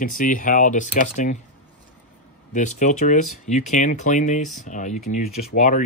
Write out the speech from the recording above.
You can see how disgusting this filter is. You can clean these. You can use just water.